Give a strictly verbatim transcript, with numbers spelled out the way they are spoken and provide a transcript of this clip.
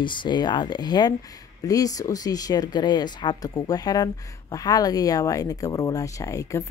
Xiiseeyo aad ahayn, please usii share gareey asxaabta kugu xiran. Waxaa laga yaabaa in gabar walaasha ay ka.